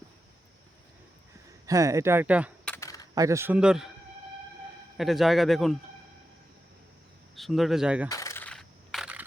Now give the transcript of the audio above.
হ্যাঁ, এটা একটা সুন্দর একটা জায়গা, দেখুন সুন্দর একটা জায়গা।